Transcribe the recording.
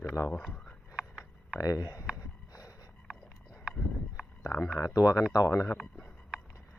เดี๋ยวเรา ไป ตามหาตัวกันต่อนะครับ